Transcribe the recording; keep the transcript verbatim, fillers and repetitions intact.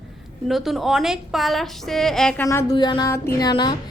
নতুন অনেক পাল আসছে, এক আনা, দুই আনা, তিন আনা।